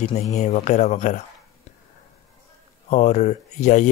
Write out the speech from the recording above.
नहीं है वगैरह वगैरह। और या ये।